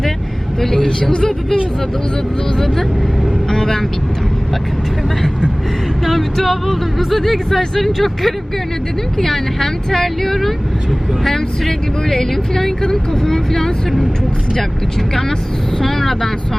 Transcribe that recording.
Böyle iş O yüzden uzadı da uzadı, uzadı da uzadı. Ama ben bittim. Bakın tipime. Ya bir tuhaf oldum. Musa diyor ki saçların çok garip görünüyor. Dedim ki yani hem terliyorum Çok hem sürekli böyle elimi falan yıkadım, kafamı falan sürdüm. Çok sıcaktı çünkü ama sonradan.